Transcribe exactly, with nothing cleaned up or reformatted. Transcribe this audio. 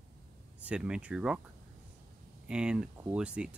sedimentary rock and caused it.